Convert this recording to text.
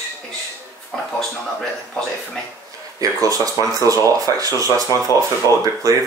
Is on a personal note really positive for me. Yeah, of course, this month there's a lot of fixtures this month, a lot of football to be played.